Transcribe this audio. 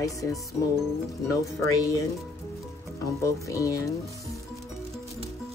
Nice and smooth, no fraying on both ends.